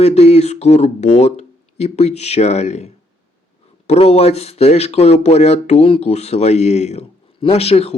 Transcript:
Виведи із скорбот і печалі. Провадь стежкою порятунку своєю наших.